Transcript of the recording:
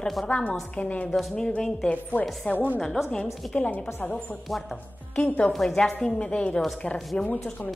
Recordamos que en el 2020 fue segundo en los Games y que el año pasado fue cuarto. Quinto fue Justin Medeiros, que recibió muchos comentarios.